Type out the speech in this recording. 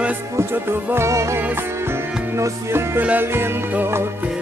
No escucho tu voz, no siento el aliento que